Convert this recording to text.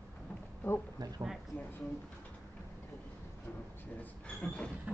Oh. Next one. Next. Next one. Oh, cheers.